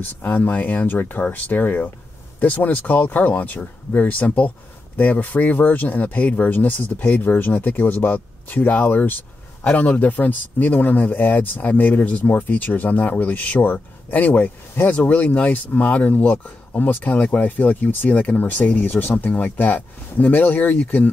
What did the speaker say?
On my Android car stereo. This one is called CarLauncher. Very simple. They have a free version and a paid version. This is the paid version. I think it was about $2. I don't know the difference. Neither one of them have ads. Maybe there's just more features. I'm not really sure. Anyway, it has a really nice modern look, almost kind of like what I feel like you would see like in a Mercedes or something like that. In the middle here, you can